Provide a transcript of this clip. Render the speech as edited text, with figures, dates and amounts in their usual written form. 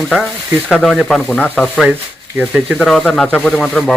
తీసుకొద్దామని చెప్పి అనుకున్నా, సర్ప్రైజ్. ఇక తెచ్చిన తర్వాత నచ్చకపోతే మాత్రం.